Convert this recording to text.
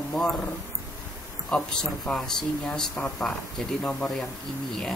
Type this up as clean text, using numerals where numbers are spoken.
Nomor observasinya Stata. Jadi nomor yang ini ya.